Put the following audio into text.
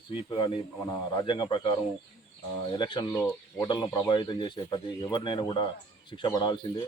Sweep కానీ మన రాజ్యాంగం ప్రకారం ఎలక్షన్లో ఓటర్లను ప్రభావితం చేసే ప్రతి ఎవరినైనా కూడా శిక్ష పడాల్సిందే.